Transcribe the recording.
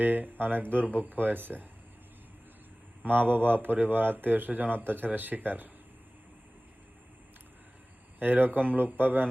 অনেক দুর্ভোগ হয়েছে, মা বাবা, পরিবার, আত্মীয় স্বজন অত্যাচারের শিকার। এইরকম লোক পাবেন।